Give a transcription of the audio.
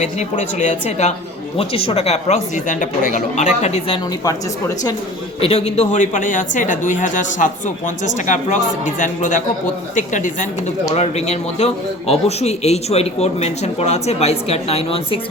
মেদিনীপুরে চলে যাচ্ছে। এটা 2500 টাকা অ্যাপ্রক্স ডিজাইনটা পড়ে গেল। আরেকটা ডিজাইন উনি পারচেস করেছেন, এটাও কিন্তু হরিপালেই আছে। এটা 2750 টাকা অ্যাপ্রক্স। ডিজাইনগুলো দেখো, প্রত্যেকটা ডিজাইন কিন্তু পলার রিংয়ের মধ্যেও অবশ্যই HUID code mention করা আছে, 22 ক্যারেট 916।